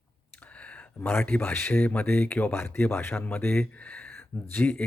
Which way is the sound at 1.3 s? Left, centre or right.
Left.